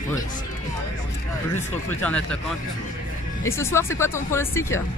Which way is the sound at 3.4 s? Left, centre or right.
Centre.